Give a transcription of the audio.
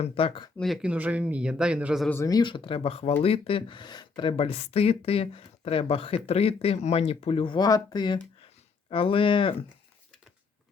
Так, ну, як він вже вміє, да? Він вже зрозумів, що треба хвалити, треба льстити, треба хитрити, маніпулювати. Але.